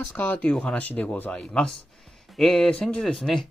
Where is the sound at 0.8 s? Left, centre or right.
Left.